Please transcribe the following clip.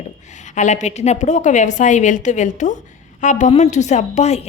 అలా పెట్టినప్పుడు ఒక వ్యవసాయి వెళ్తూ వెళ్తూ ఆ బొమ్మను చూసి, అబ్బా!